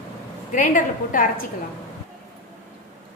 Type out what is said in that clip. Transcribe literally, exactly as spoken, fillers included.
கிரைண்டரில் போட்டு அரைச்சிக்கலாம்.